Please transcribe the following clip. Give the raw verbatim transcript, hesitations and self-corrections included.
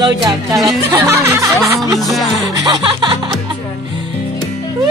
Blowjob. Charot. What it's all about.